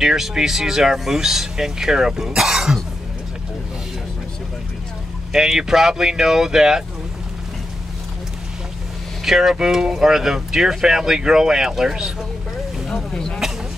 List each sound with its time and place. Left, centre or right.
0.0 s speech: centre
5.3 s speech: centre
9.2 s speech: centre
12.9 s speech: centre